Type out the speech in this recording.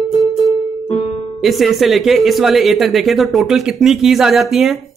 इस ए से लेके इस वाले ए तक देखें तो टोटल कितनी कीज आ जाती हैं?